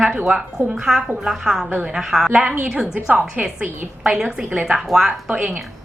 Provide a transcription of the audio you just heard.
ถือว่าคุ้มค่าคุ้มราคาเลยนะคะ และมีถึง 12 เฉดสีไปเลือกสีกันเลยจ้ะว่าตัวเองเนี่ย